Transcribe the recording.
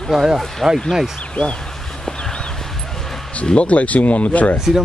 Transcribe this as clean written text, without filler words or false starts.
Yeah, right, nice. Yeah. She looked like she want to try. See them?